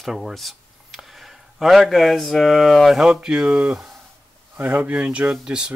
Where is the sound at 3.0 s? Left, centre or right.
Centre.